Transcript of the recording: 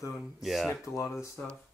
Though, and snipped a lot of the stuff.